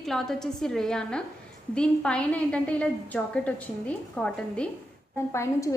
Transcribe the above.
Cloth వచ్చేసి rayon. దీనిపైన ఏంటంటే ఇలా జాకెట్ వచ్చింది కాటన్ది. దానిపైనుంచి.